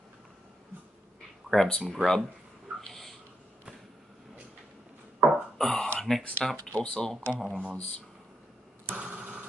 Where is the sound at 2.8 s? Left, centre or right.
Centre.